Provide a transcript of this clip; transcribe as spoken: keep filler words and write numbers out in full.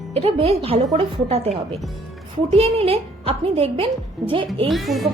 এটা বেশ ভালো করে ফোটাতে হবে। ফুটিয়ে নিলে আপনি দেখবেন যে এই ফুলকপি।